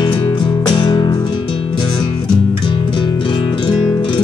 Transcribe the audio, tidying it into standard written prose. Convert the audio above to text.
(no speech)